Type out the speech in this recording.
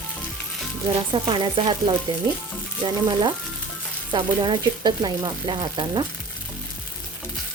जरासा पाण्याचा हात लावते मी, ज्याने मला साबुदाणा चिकटत नाही मग आपल्या हातांना.